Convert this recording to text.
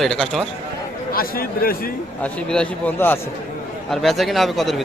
এটা কাস্টমার? 80 82। 80-82 পর্যন্ত আছে। আর বেচা কিনা হবে কতর ভিতরে?